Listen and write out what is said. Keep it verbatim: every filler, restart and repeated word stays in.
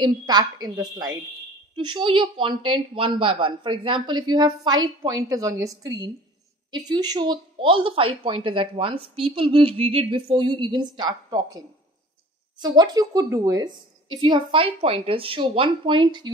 Impact in the slide to show your content one by one. For example, if you have five pointers on your screen, if you show all the five pointers at once, people will read it before you even start talking. So what you could do is, if you have five pointers, show one point.